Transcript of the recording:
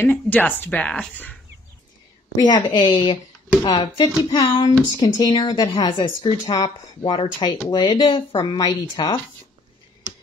Dust bath. We have a 50-pound container that has a screw top watertight lid from Mighty Tuff.